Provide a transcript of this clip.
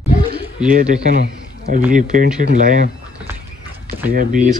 ये देखें ना, अभी ये पेंट शेंट लाए हैं, ये अभी।